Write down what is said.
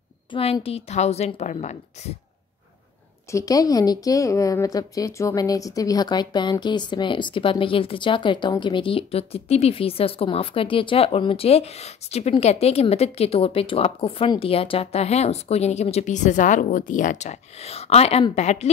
20,000 per month. ठीक है, यानी कि मतलब जो मैंने जितने भी हकाइक बयान किए, इससे मैं उसके बाद मैं ये इल्तिजा करता हूँ कि मेरी जो जितनी भी फ़ीस है उसको माफ़ कर दिया जाए और मुझे स्टिपेंड कहते हैं कि मदद के तौर पे जो आपको फ़ंड दिया जाता है उसको, यानी कि मुझे 20,000 वो दिया जाए। I am badly.